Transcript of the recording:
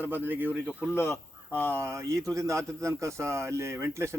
ಸಂದರ್ಭದಲ್ಲಿ ಇವರಿಗೆ ಫುಲ್ ಈ ತುದಿಯಿಂದ ಆ ತುದಿ ತನಕ ಸಹ ಅಲ್ಲಿ ವೆಂಟಿಲೇಷನ್.